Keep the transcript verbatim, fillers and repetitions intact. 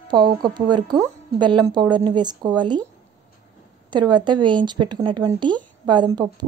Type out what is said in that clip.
పావు కప్పు వరకు బెల్లం పౌడర్ని వేసుకోవాలి. తరువాత వేయించి పెట్టుకున్నటువంటి బాదం పప్పు.